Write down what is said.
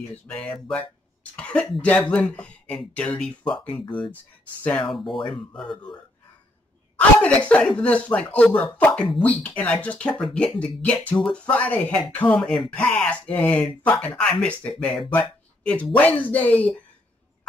Years, man. But Devlin and Dirty Fucking Goods, Soundboy Murderer. I've been excited for this for like over a fucking week, and I just kept forgetting to get to it. Friday had come and passed, and fucking I missed it, man. But it's Wednesday.